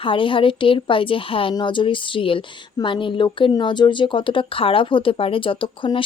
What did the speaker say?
হাড়ে হাড়ে টের পাই যে হ্যাঁ, নজর is real. মানে লোকের নজর যে কতটা খারাপ হতে পারে, যতক্ষণ না।